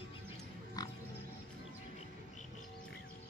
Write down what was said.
(no speech)